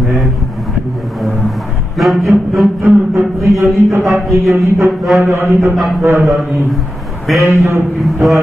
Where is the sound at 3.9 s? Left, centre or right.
Right.